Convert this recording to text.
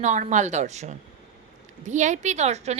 Normal দর্শন। VIP দর্শনে।